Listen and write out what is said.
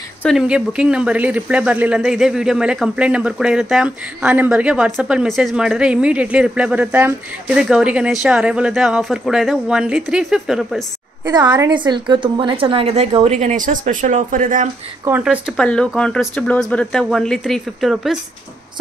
So ನಿಮಗೆ booking ನಂಬರಲ್ಲಿ reply ಬರಲಿಲ್ಲ ಅಂದರೆ ಇದೇ ವಿಡಿಯೋ ಮೇಲೆ ಕಂಪ್ಲೇಂಟ್ ನಂಬರ್ ಕೂಡ ಇರುತ್ತೆ. ಆ ನಂಬರ್ಗೆ ವಾಟ್ಸಪ್ಪಲ್ಲಿ ಮೆಸೇಜ್ ಮಾಡಿದ್ರೆ ಇಮಿಡಿಯೇಟ್ಲಿ ರಿಪ್ಲೈ ಬರುತ್ತೆ. ಇದು ಗೌರಿ ಗಣೇಶ ಅರೈವಲ್ ಇದೆ, ಆಫರ್ ಕೂಡ ಇದೆ, ಓನ್ಲಿ 350 ರುಪೀಸ್. ಇದು ಆರಣಿ ಸಿಲ್ಕ್ ತುಂಬಾ ಚೆನ್ನಾಗಿದೆ. ಗೌರಿ ಗಣೇಶ ಸ್ಪೆಷಲ್ ಆಫರ್ ಇದೆ. ಕಾಂಟ್ರಾಸ್ಟ್ ಪಲ್ಲು, ಕಾಂಟ್ರಾಸ್ಟ್ ಬ್ಲೌಸ್ ಬರುತ್ತೆ, only 350 rupees.